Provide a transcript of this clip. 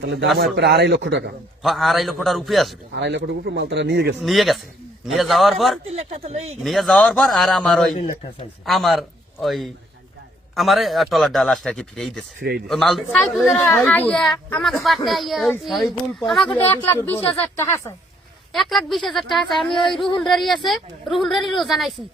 তাহলে দাম প্রায় 2.5 লক্ষ টাকা। হ্যাঁ, 2.5 লক্ষ টাকার উপরে আসবে। 2.5 লক্ষ টাকার উপরে মাল তারা নিয়ে গেছে। নিয়ে গেছে। নিয়ে যাওয়ার পর আর আমার টলারটা লাস্ট আর কি ফিরেই দিয়েছে। ফিরেই দিয়েছে। ওই মাল। সাইফুলেরা আইয়া আমাকে বাড়তে আইয়া আমাকে 1,20,000 টাকা আছে, 1,20,000 টাকা আছে। আমি ওই রুহুল রারি আছে, রুহুল রারিরও জানাইছি।